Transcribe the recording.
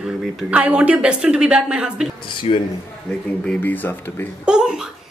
We need to get I want your best friend to be back, my husband. Just you and me, making babies after babies. Oh my.